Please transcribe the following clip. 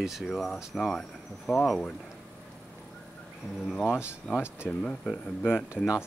Easily last night for firewood. It was a nice, nice timber, but it burnt to nothing.